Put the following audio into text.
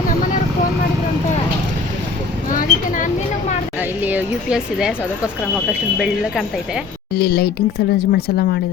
ನಮ್ಮನೆಯವ್ರು phone ಮಾಡಿದ್ರಂತೆ, ಅದಕ್ಕೆ ನಾನು ನಿನಗೆ ಮಾಡಿದೆ. ಇಲ್ಲಿ UPS ಇದೆ, ಸೊ ಅದಕ್ಕೋಸ್ಕರ ಮಕ್ಕಷ್ಟು ಬೆಳ್ಳ ಕಾಣ್ತೈತೆ. ಇಲ್ಲಿ ಲೈಟಿಂಗ್ಸ್ ಅರೇಂಜ್ಮೆಂಟ್ಸ್ ಎಲ್ಲ ಮಾಡಿದ್ದಾರೆ.